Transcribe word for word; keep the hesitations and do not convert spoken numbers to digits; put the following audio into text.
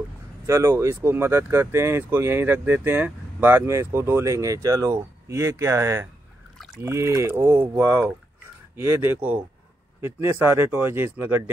चलो इसको मदद करते हैं, इसको यहीं रख देते हैं, बाद में इसको धो लेंगे। चलो ये क्या है? ये ओ वाह, ये देखो इतने सारे टॉयज इसमें गड्ढे।